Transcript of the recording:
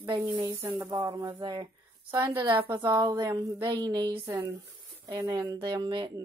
Beanies in the bottom of there. So I ended up with all them beanies and then them mittens.